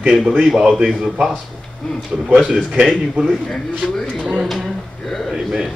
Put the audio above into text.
Can't believe, all things are possible. So the question is, can you believe? Can you believe? Mm-hmm. Yeah. Amen.